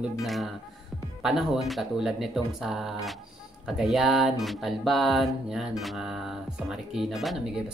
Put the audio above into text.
Na panahon, katulad nitong sa Cagayan, Montalban, yan, mga sa Marikina ba, namigay ba?